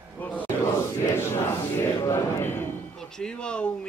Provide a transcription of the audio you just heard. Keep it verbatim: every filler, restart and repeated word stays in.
Počivao u